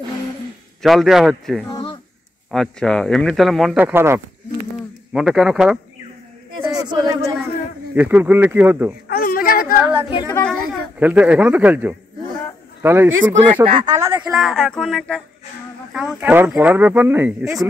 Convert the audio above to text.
চাল দেওয়া হচ্ছে। আচ্ছা, এমনি তাহলে মনটা খারাপ? মনটা কেন খারাপ? স্কুল খুললে কি হতো? খেলতে এখনো তো খেলছো, তাহলে স্কুল খোলার সাথে আলাদা খেলা এখন একটা পড়ার ব্যাপার নেই স্কুল।